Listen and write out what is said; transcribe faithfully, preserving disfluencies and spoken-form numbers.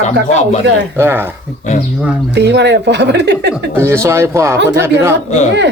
กำพร้อมบัดนี้ เออ ตีว่างนะ ตีมาเลยพอบัดนี้ ตีซอยพ่อคนนี้พี่น้อง เออ